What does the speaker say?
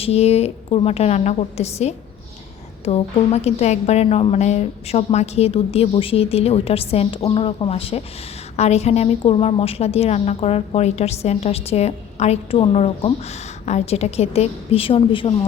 বসিয়ে কোরমাটা রান্না করতেছি। তো কোরমা কিন্তু একবারে মানে সব মাখিয়ে দুধ দিয়ে বসিয়ে দিলে ওইটার সেন্ট অন্যরকম আসে। আর এখানে আমি কোরমার মশলা দিয়ে রান্না করার পর এটার সেন্ট আসছে আরেকটু অন্যরকম, আর যেটা খেতে ভীষণ ভীষণ।